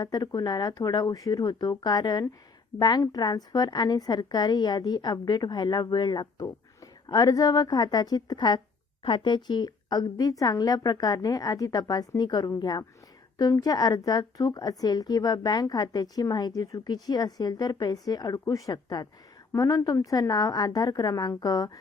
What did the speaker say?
तर कुणाला थोडा उशीर होतो, कारण बँक ट्रान्सफर आणि सरकारी यादी अपडेट व्हायला वेळ लागतो. अर्ज व खात्याची अगदी चांगल्या प्रकारे आधी तपासणी करून घ्या. तुमच्या अर्जात चूक असेल किंवा बँक खात्याची माहिती चुकीची असेल तर पैसे अडकू शकतात. म्हणून तुमचं नाव, आधार क्रमांक.